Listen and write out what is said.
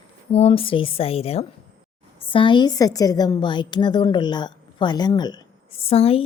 ഓം ശ്രീ സായിരാം. സായി സച്ചരിതം വായിക്കുന്നത് കൊണ്ടുള്ള ഫലങ്ങൾ. സായി.